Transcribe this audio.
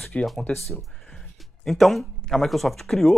Que aconteceu. Então, a Microsoft criou